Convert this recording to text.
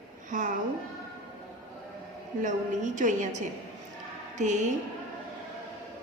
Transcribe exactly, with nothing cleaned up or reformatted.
How lovely, જો અહીંયા છે, they.